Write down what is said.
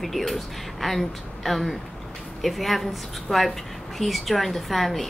Videos. And if you haven't subscribed, please join the family.